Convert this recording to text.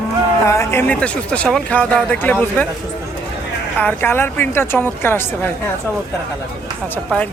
এমনিতে সুস্থ সবল, খাওয়া দাওয়া দেখলে বুঝবে। আর কালার প্রিন্টটা চমৎকার আসছে ভাই। হ্যাঁ, চমৎকার কালার। আচ্ছা, পায়ের।